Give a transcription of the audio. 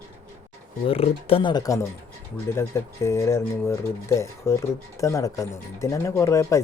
വെറുതെ നടക്കാൻ തോന്നും. ഉള്ളിലൊക്കെ കയറി ഇറങ്ങി വെറുതെ വെറുതെ നടക്കാൻ തോന്നും. ഇതിന് തന്നെ കുറേ പൈസ.